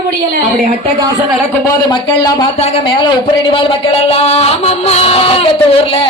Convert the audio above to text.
முடியல. அப்படி அட்டகாசம் நடக்கும் போது மக்கள் எல்லாம் பார்த்தாங்க. மேல உப்புரணி வாழ் மக்கள் எல்லாம் பக்கத்து ஊர்ல.